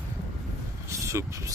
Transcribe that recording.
Sub.